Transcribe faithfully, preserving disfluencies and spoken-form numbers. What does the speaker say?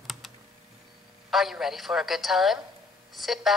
Are you ready for a good time? Sit back.